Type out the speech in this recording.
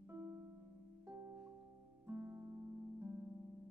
(no speech)